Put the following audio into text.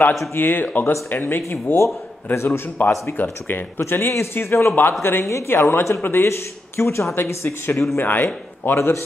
आ चुकी है अगस्त एंड में कि वो रेजोल्यूशन पास भी कर चुके हैं। तो चलिए इस चीज पे हम लोग बात करेंगे कि अरुणाचल प्रदेश क्यों चाहता है कि सिक्स्थ शेड्यूल में आए, और अगर